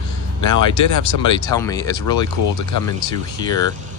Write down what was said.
Now, I did have somebody tell me it's really cool to come into here.